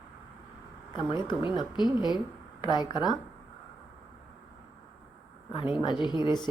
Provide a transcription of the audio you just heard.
त्यामुळे तुम्ही नक्की हे ट्राय करा आणि माझी ही रेसिपी.